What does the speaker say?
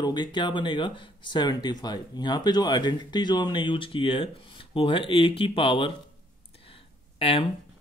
करोगे क्या बनेगा 75। यहाँ पे जो आइडेंटिटी जो हमने यूज की है वो है a की पावर m।